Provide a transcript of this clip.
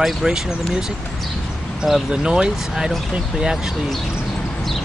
Vibration of the music, of the noise. I don't think they actually.